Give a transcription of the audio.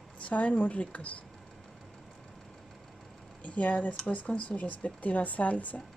Saben muy ricos. Y ya después con su respectiva salsa.